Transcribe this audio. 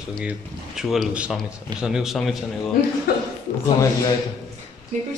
Што ги чувале у самица. Мислам, не у самица, него буквално е, гледајте. Некој.